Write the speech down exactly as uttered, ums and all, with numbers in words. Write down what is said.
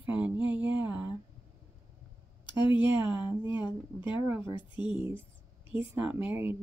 Yeah, yeah. Oh, yeah, yeah, they're overseas. He's not married.